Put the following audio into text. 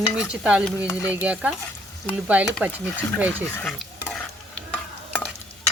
మిర్చి తాలింపు గింజలు వేగాక ఉల్లిపాయలు, పచ్చిమిర్చి ఫ్రై చేసుకుందాం.